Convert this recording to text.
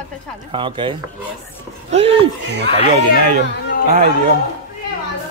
Ah, ok. Ay, se me cayó el guineo. Ay, Dios.